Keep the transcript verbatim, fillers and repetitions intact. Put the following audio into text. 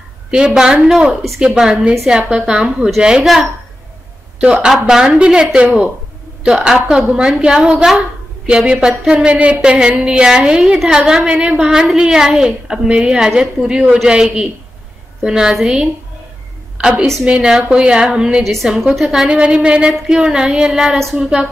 कि बांध लो, इसके बांधने से आपका काम हो जाएगा, तो आप बांध भी लेते हो, तो आपका गुमान क्या होगा कि अब ये पत्थर मैंने पहन लिया है, ये धागा मैंने बांध लिया है, अब मेरी हाजत पूरी हो जाएगी। तो नाजरीन, अब इसमें ना कोई हमने जिस्म को थकाने वाली मेहनत की और ना ही अल्लाह रसूल का।